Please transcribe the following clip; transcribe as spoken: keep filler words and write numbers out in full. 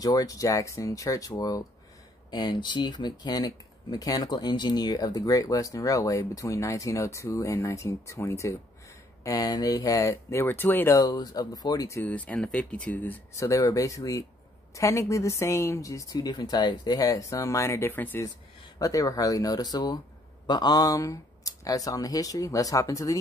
George Jackson Churchward and chief mechanic mechanical engineer of the Great Western Railway between nineteen oh two and nineteen twenty-two. And they had they were two eight ohs of the forty-twos and the fifty-twos, so they were basically technically the same, just two different types. They had some minor differences, but they were hardly noticeable. But um, that's on the history. Let's hop into the